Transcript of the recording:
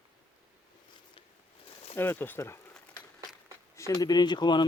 Evet dostlarım. Şimdi birinci kovanım.